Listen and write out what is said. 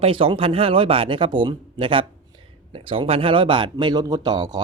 ไป 2,500 บาทนะครับผมนะครับ 2,500 บาทไม่ลดงดต่อขอ